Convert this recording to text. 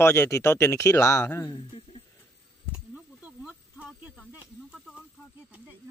Thì tao tiền khí là.